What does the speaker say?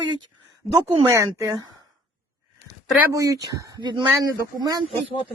Документи. Требують від мене документи.